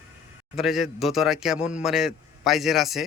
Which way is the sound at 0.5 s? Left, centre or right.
Centre.